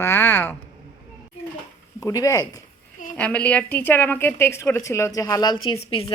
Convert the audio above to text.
Wow, goodie bag. অ্যামেলিয়ার teacher আমাকে text করেছিল যে হালাল চিজ পিৎজা।